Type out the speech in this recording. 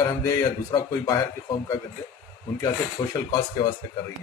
रहने या दूसरा कोई बाहर की कौम का भी रहने, उनके वास्ते सोशल कॉज के वास्ते कर रही है।